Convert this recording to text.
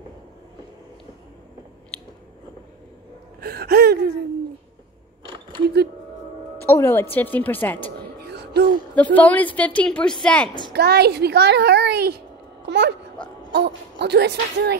You could. Oh no, it's 15%. No. The phone is 15%. Guys, we gotta hurry. Come on. Oh, I'll do it as fast as I